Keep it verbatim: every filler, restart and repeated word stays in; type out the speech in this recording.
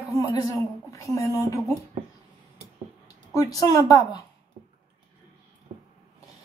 В магазин го купихме едно друго, които са на баба.